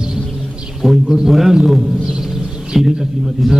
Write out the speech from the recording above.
O incorporando piletas climatizadas.